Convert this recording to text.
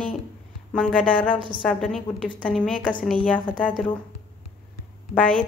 Mangadaarraa ol sassaabdanii guddiftanii meeqa isin iyyaafataa jiru. Baay'ee.